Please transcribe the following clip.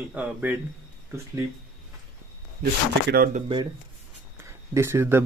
Bed to sleep. Just check it out, the bed. This is the